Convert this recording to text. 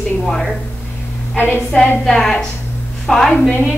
Water. And it said that 5 minutes.